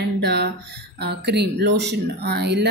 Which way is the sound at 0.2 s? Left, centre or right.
Right.